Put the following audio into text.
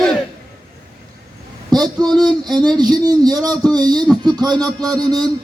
Petrolün, enerjinin, yeraltı ve yerüstü kaynaklarının